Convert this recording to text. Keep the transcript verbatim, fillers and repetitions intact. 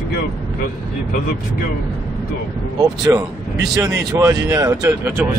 충격, 변, 이 변속 충격도 없고. 없죠. 미션이 좋아지냐 여쭤, 여쭤보셨.